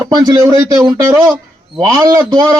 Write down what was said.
సర్పంచ్లు ఎవరైతే ఉంటారో వాళ్ళ ద్వారా.